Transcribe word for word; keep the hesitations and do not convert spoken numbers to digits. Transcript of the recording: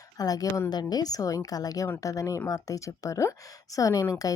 అలాగే ఉందండి. సో ఇంకా అలాగే ఉంటుందని మా అత్తయ్య చెప్పారు. సో నేను ఇంకా.